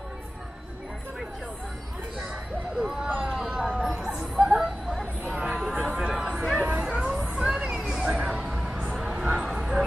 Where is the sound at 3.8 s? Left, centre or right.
Centre.